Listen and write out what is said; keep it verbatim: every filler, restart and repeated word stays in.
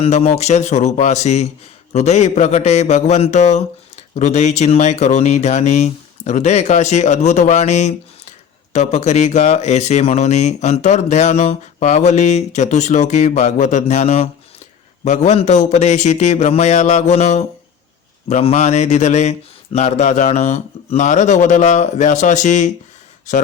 मोक्ष स्वरूपासी. हृदय प्रकटे भगवंत, हृदय चिन्मय करोनी ध्यानी. हृदय काशी अद्भुत वाणी, तप करी गा ऐसे म्हणूनी. अंतर्ध्यान पावली चतुश्लोकी भागवत ज्ञान. भगवंत उपदेशिती ब्रह्मया लागून, ब्रह्माने दिदले नारदा जाण. नारद वदला व्यासाशी.